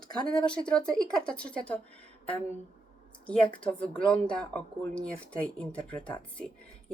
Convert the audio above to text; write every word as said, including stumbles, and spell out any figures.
Spotkane na Waszej drodze. I karta trzecia to um, jak to wygląda ogólnie w tej interpretacji.